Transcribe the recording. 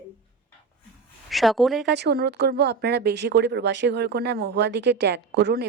সকলের কাছে অনুরোধ করব, আপনারা বেশি করে প্রবাসী ঘরকন্যা মহুয়াদিকে ট্যাগ করুন।